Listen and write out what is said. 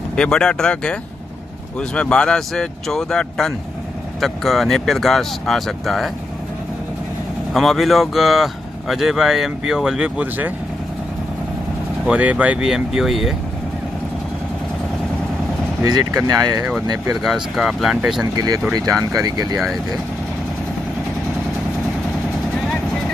ये बड़ा ट्रक है, उसमें 12 से 14 टन तक नेपियर घास आ सकता है। हम अभी लोग अजय भाई MPO Vallabhipur से और ये भाई भी MPO ही है, विजिट करने आए हैं और नेपियर घास का प्लांटेशन के लिए थोड़ी जानकारी के लिए आए थे।